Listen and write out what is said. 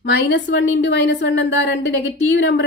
Minus 1 into minus 1 എന്താ? രണ്ട് negative number.